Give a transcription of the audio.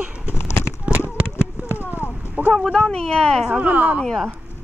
我看不到你耶，我看到你了。